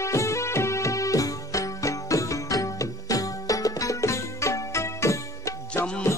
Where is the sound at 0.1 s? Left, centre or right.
Left.